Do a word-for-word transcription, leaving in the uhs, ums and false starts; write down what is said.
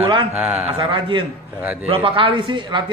Bulan, Ah. asal rajin. Asal rajin. Berapa kali sih latihan?